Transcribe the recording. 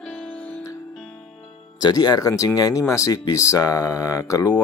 Jadi air kencingnya ini masih bisa keluar.